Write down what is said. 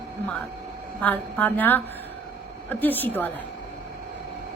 မှာဘာများအပြစ်ရှိသွားလဲ။